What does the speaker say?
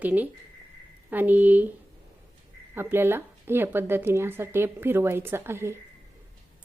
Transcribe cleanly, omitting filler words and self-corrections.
आणि आपल्याला या पद्धतीने असा टेप फिरवायचा आहे.